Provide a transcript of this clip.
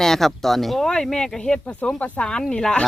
น่ครับตอนนี้ โอ้ย แม่ก็เฮ็ดผสมประสานนี่ล่ะ